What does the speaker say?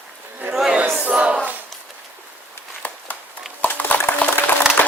Героям слава!